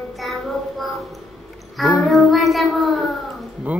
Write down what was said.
Boum.